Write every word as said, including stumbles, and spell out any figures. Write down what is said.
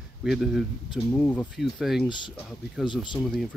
We had to, to move a few things uh, because of some of the infrastructure.